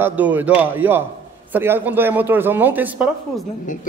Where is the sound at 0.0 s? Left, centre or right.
Centre.